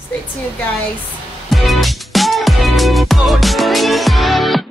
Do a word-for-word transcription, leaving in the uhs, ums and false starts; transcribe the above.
Stay tuned, guys.